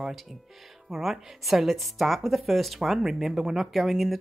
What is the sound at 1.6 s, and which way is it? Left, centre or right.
Speech, centre.